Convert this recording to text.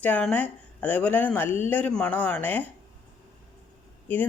ആണ്, അതേപോലെ തന്നെ നല്ലൊരു മണമാണേ. ഇനി.